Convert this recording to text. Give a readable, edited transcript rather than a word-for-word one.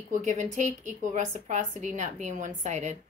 Equal give and take, equal reciprocity, not being one-sided.